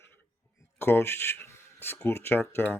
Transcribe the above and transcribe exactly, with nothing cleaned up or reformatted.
Kość z kurczaka.